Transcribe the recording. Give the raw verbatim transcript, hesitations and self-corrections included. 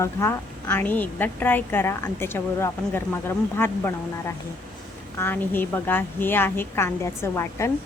बघा आणि एकदा ट्राय करा. आणि त्याच्याबरोबर आपण गरमागरम भात बनवणार आहे. आणि हे बघा, हे आहे कांद्याचं वाटण.